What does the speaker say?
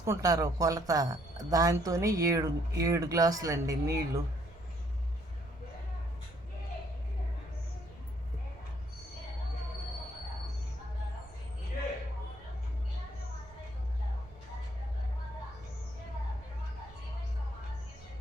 తీసుకుంటారో కొలత దానితోనే 7 గ్లాసులండి నీళ్ళు.